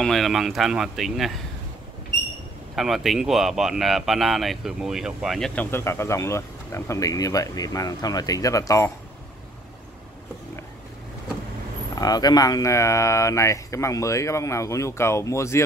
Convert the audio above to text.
Này là màng than hoạt tính này. Than hoạt tính của bọn Pana này khử mùi hiệu quả nhất trong tất cả các dòng luôn. Dám khẳng định như vậy vì màng than hoạt tính rất là to. Cái màng này, cái màng mới các bác nào có nhu cầu mua riêng.